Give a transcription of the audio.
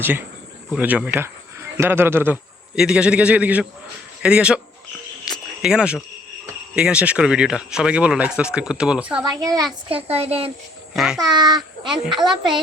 যে পুরো জমিটা। দাঁড়া দাঁড়া দাঁড়া দাঁড়া, এদিকে আসো, এদিকে আসো, এদিকে আসো, এদিকে আসো, এখানে আসো, এখানে শেষ করো ভিডিওটা। সবাইকে বলো লাইক সাবস্ক্রাইব করতে বলো। সবাইকে সাবস্ক্রাইব করে দেন। হ্যাঁ। টাটা এন্ড আল্লাহ হাফেজ।